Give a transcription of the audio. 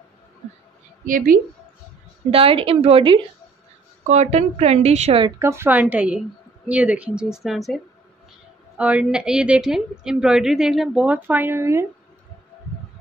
ये भी dyed embroidered cotton करंडी shirt का फ्रंट है ये देखें जी इस तरह से। और ये देख लें, एम्ब्रॉयडरी देख लें, बहुत फाइन हुई है।